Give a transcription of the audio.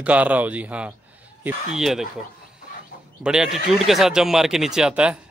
कर रहा हो जी। हाँ, ये देखो, बड़े एटीट्यूड के साथ जंप मार के नीचे आता है।